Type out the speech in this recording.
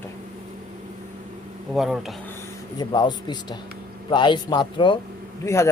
ওভারঅলটা, এই যে ব্লাউজ পিসটা, প্রাইস মাত্র 2000।